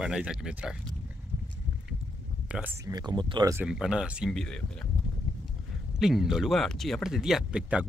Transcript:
Empanadita que me traje. Casi me como todas las empanadas sin video, mirá. Lindo lugar, che, aparte día espectacular.